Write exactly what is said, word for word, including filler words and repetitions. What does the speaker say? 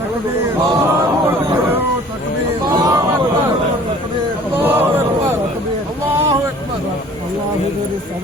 അല്ലാഹു.